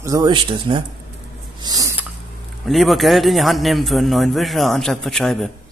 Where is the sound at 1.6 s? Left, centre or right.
Centre.